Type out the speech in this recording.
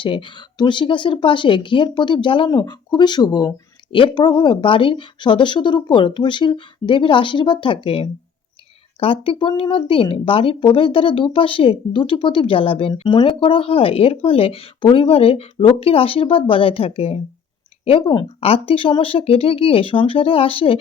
তুলসী গাছের পাশে ঘিয়ের প্রদীপ জ্বালানো খুবই শুভ। এর প্রভাবে বাড়ির সদস্যদের উপর তুলসী দেবীর আশীর্বাদ থাকে। কার্তিক পূর্ণিমার দিন বাড়ির প্রবেশদ্বারে দুপাশে দুটি প্রদীপ জ্বালাবেন। মনে করা হয় এর ফলে পরিবারের লক্ষ্মীর আশীর্বাদ বজায় থাকে এবং আর্থিক সমস্যা কেটে গিয়ে সংসারে আসে।